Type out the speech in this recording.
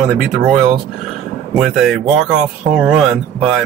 And they beat the Royals with a walk-off home run by